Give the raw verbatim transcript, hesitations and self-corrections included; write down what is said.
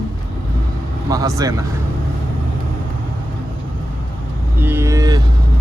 Магазинах. І.